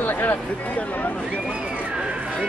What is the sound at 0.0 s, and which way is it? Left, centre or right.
Speech, left.